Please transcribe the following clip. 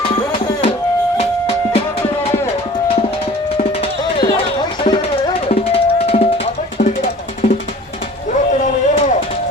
ಇವತ್ತು ನಾವು ಏನು?